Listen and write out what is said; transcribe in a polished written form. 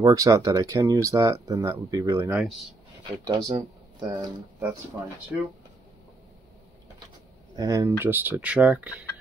Works out that I can use that, then that would be really nice. If it doesn't, then that's fine too. And just to check,